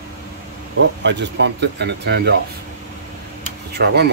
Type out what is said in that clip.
Oh, I just pumped it and it turned off. Let's try one more.